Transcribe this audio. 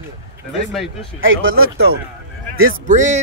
And they made this shit. Hey, but look though, this bridge.